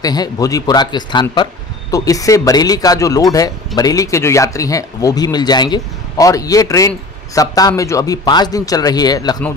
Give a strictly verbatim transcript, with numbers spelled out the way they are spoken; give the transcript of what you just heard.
हैं भोजीपुरा के स्थान पर, तो इससे बरेली का जो लोड है, बरेली के जो यात्री हैं वो भी मिल जाएंगे। और ये ट्रेन सप्ताह में जो अभी पाँच दिन चल रही है लखनऊ।